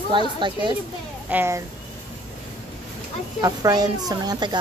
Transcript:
Slice like this, and a friend Samantha got.